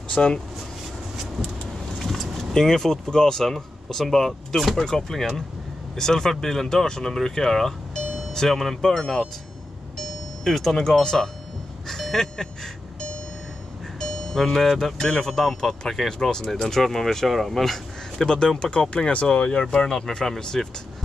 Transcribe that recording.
Sen ingen fot på gasen och sen bara dumpar kopplingen. Istället för att bilen dör som den brukar göra så gör man en burnout utan att gasa. Men bilen får damp på att parkeringsbromsen i. Den tror att man vill köra. Men det är bara att dumpa kopplingen så gör burnout med framhjulsdrift.